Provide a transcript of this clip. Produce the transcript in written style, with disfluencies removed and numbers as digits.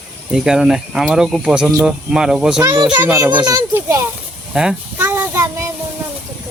এই কারণে আমারও খুব পছন্দ, মারও পছন্দ, সীমারও পছন্দ। হ্যাঁ। কালো জামা এমন।